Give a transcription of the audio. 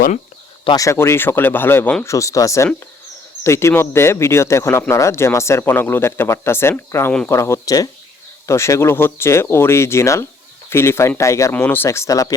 তো আশা করি সকলে ভালো এবং সুস্থ আছেন। তো ইতিমধ্যে ভিডিওতে এখন আপনারা যে মাছের পোনাগুলো দেখতে পারতেছেন ক্রাউন করা হচ্ছে, তো সেগুলো হচ্ছে original Philippine tiger monosex tilapia.